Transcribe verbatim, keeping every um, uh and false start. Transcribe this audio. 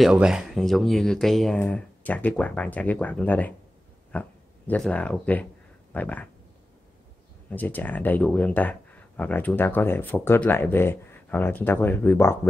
Liệu về giống như cái uh, trả kết quả, bảng trả kết quả của chúng ta đây. Đó, rất là ok, bài bản, nó sẽ trả đầy đủ cho chúng ta. Hoặc là chúng ta có thể focus lại về, hoặc là chúng ta có thể report.